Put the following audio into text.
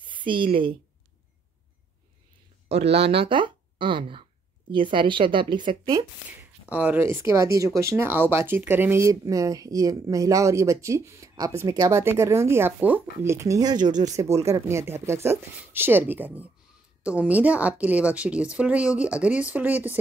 सीले और लाना का आना। ये सारे शब्द आप लिख सकते हैं। और इसके बाद ये जो क्वेश्चन है, आओ बातचीत करें में ये महिला और ये बच्ची आपस में क्या बातें कर रहे होंगी, आपको लिखनी है और ज़ोर ज़ोर से बोलकर अपनी अध्यापिका के साथ शेयर भी करनी है। तो उम्मीद है आपके लिए वर्कशीट यूज़फुल रही होगी। अगर यूज़फुल रही है तो।